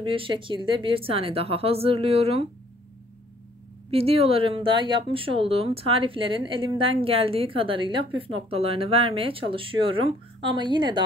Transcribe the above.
Bir şekilde bir tane daha hazırlıyorum. Videolarımda yapmış olduğum tariflerin elimden geldiği kadarıyla püf noktalarını vermeye çalışıyorum. Ama yine de